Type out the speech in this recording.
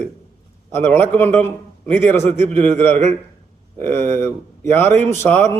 அந்த வழக்கு மன்றம் நீதியரசர் தீர்ப்பு சொல்லியிருக்கிறார்கள். யாரையும் சார்ந்து.